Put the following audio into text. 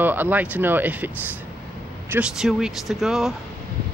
I'd like to know if it's just 2 weeks to go.